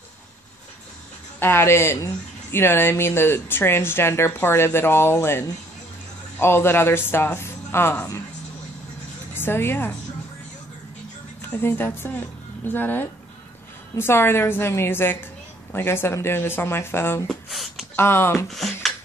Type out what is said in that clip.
add in, you know what I mean, the transgender part of it all and all that other stuff. So yeah. I think that's it. Is that it? I'm sorry there was no music. Like I said, I'm doing this on my phone.